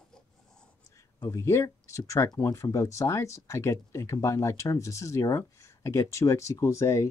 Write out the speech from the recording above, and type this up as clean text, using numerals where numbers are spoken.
Over here, subtract 1 from both sides. I get, and combine like terms, this is 0. I get 2x equals a.